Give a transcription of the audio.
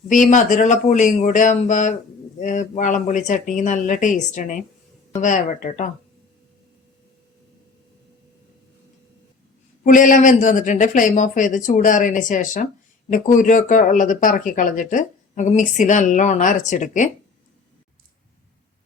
അപ്പം ഈ മധുരമുള്ള പുളിയും കൂടെ ആകുമ്പോൾ വാളംപുളി ചട്നി നല്ല ടേസ്റ്റാണേ. വേവട്ടെ കേട്ടോ. പുളിയെല്ലാം വെന്ത് വന്നിട്ടുണ്ട്. ഫ്ലെയിം ഓഫ് ചെയ്ത് ചൂടാറിയതിന് ശേഷം ഇതിന്റെ കുരുവൊക്കെ ഉള്ളത് പറക്കി കളഞ്ഞിട്ട് നമുക്ക് മിക്സിയിൽ നല്ലോണം അരച്ചെടുക്കുക.